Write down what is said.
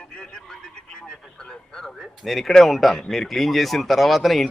నేను ఇక్కడే ఉంటాను. మీరు క్లీన్ చేసిన తర్వాతనే.